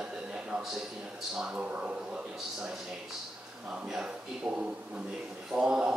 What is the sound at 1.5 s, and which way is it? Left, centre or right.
Speech, centre.